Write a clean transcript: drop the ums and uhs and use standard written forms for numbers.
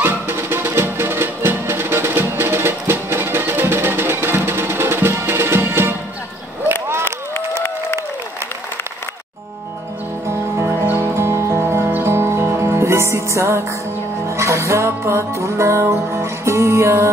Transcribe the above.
Bizitzak harrapatu nau ia.